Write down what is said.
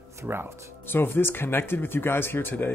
throughout. So if this connected with you guys here today,